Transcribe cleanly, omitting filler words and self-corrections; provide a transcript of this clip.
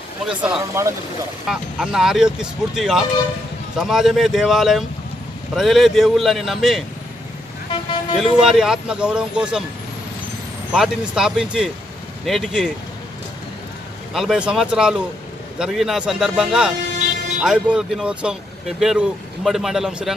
ముగిస్తున్నాను. అన్న ఆర్యోక్తి స్ఫూర్తిగా సమాజమే దేవాలయం, ప్రజలే దేవుళ్ళని నమ్మి తెలుగువారి ఆత్మ గౌరవం కోసం పార్టీని స్థాపించి నేటికి 40 సంవత్సరాలు జరిగిన సందర్భంగా ఆవిర్భావ దినోత్సవం పెబ్బేరు ఉమ్మడి మండలం శ్రీరంగ.